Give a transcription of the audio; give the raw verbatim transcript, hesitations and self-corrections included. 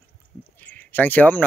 Sáng sớm.